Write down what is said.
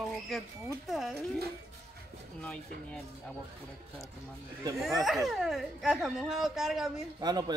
Oh, qué puta. No, ahí tenía el agua pura que estaba tomando. ¿Te mojaste? Hasta mojado carga, mira. Ah, no, pues.